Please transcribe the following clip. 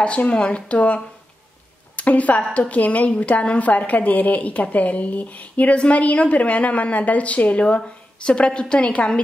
Piace molto il fatto che mi aiuta a non far cadere i capelli. Il rosmarino per me è una manna dal cielo, soprattutto nei cambi.